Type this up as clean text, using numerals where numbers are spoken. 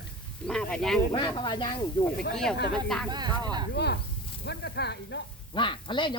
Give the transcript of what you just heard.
มาพะยัง มาเพราะว่ายังอยู่ ไปเกี่ยวตัวมันตั้งก่อน มันก็ถ่าอีกเนาะ น่ะทะเล